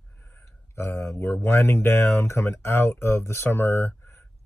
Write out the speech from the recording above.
We're winding down, coming out of the summer.